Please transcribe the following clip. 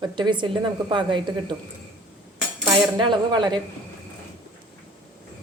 ഒറ്റ വിസിലിൽ നമുക്ക് പാകമായിട്ട് കിട്ടും. പയറിന്റെ അളവ് വളരെ.